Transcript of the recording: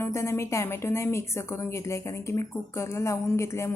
बनवताना मी टॅमॅटो नाही मिक्स करून घेतलं आहे, कारण की मी कुकरला लावून घेतल्यामुळे.